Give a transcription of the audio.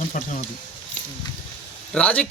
రాజకీయ.